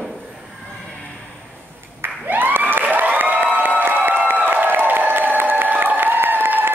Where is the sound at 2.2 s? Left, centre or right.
Right.